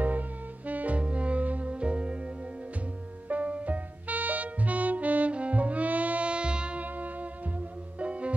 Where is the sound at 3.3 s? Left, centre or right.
Right.